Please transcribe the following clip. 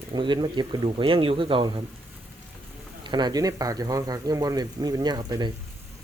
มื้ออื่นมาเก็บกระดูกก็ยังอยู่คือเก่าล่ะครับ ขนาดอยู่ในปากเจ้าของคักยังบ่ได้มีปัญญาเอาไปได้